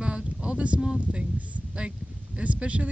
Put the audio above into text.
About all the small things, like especially.